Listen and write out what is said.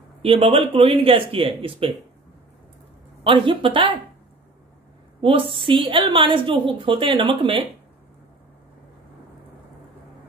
ये bubble chlorine gas की है इस पे। और ये पता है वो Cl- जो होते हैं नमक में,